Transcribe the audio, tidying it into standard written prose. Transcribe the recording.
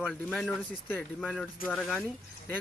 వాళ్ళు demand notice ఇస్తే demand notice ద్వారా కానీ.